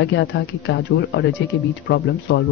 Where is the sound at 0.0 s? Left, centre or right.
Left.